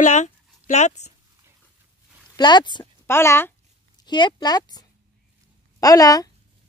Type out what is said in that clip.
Paula, Platz. Platz. Paula. Hier, Platz. Paula.